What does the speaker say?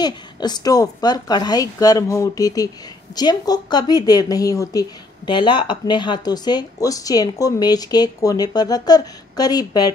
Stove पर कढ़ाई गर्म हो उठी थी। जिम को कभी देर नहीं होती। डेला अपने हाथों से उस चेन को मेज के एक कोने पर रखकर करीब बैठ।